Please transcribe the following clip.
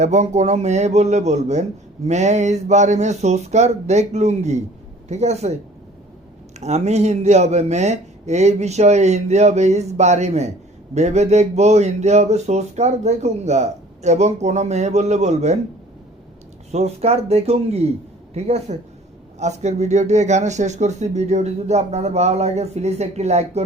এবং কোনো মেয়ে বললে বলবেন, मैं इस बारे में सोचकर देख लूंगी। ঠিক আছে? আমি হিন্দি হবে मैं, এই বিষয়ে হিন্দি হবে इस बारे में, ভেবে দেখবো হিন্দি হবে सोचकर देखूंगा। এবং কোনো মেয়ে বললে বলবেন सोचकर देखूंगी। ঠিক আছে? আজকের ভিডিওটি এখানে শেষ করছি। ভিডিওটি যদি আপনাদের ভালো লাগে, প্লিজ একটি লাইক।